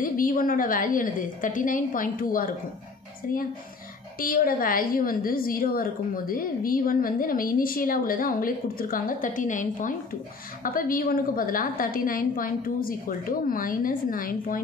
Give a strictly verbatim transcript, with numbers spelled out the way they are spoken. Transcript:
We ஒன்னோட value என்னது? Thirty nine point டூவாக இருக்கும், சரியா? டீயோட வேல்யூ வந்து ஜீரோவாக இருக்கும்போது we one வந்து நம்ம இனிஷியலாக உள்ளது அவங்களே கொடுத்துருக்காங்க thirty nine point two. அப்போ வி ஒனுக்கு பதிலாக thirty nine point two is equal to minus nine point.